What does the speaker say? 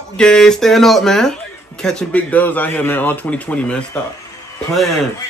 Gay, stand up, man. Catching big dubs out here, man. All 2020, man. Stop playing.